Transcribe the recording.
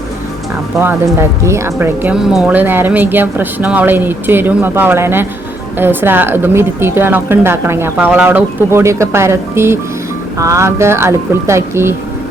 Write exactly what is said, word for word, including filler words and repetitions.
അപ്പോൾ അതുണ്ടാക്കി. അപ്പോഴേക്കും മോള് നേരം വൈകിയ പ്രശ്നം, അവളെ എണീറ്റ് വരും. അപ്പോൾ അവളേനെ സ്ലാ ഇതും ഇരുത്തിയിട്ട് വേണം ഒക്കെ ഉണ്ടാക്കണമെങ്കിൽ. അപ്പോൾ അവളവിടെ ഉപ്പ് പൊടിയൊക്കെ പരത്തി ആകെ അലുക്കുലത്താക്കി.